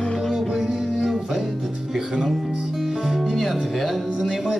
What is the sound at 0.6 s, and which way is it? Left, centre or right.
Music, centre.